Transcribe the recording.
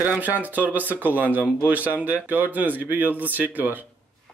Krem şanti torbası kullanacağım. Bu işlemde gördüğünüz gibi yıldız şekli var.